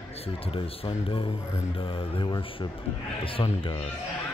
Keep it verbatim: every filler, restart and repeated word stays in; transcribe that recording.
See, today's Sunday, and uh, they worship the sun god.